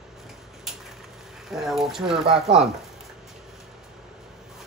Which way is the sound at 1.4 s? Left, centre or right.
Centre.